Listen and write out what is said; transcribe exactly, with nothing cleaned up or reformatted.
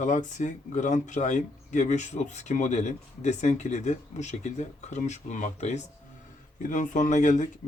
Galaxy Grand Prime G beş yüz otuz iki modeli desen kilidi bu şekilde kırmış bulunmaktayız. Videonun sonuna geldik.